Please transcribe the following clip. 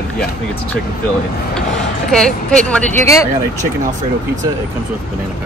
Yeah, I think it's a chicken Philly. Okay, Peyton, what did you get? I got a chicken Alfredo pizza. It comes with banana pepper.